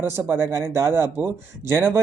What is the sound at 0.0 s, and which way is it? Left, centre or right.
Speech, right.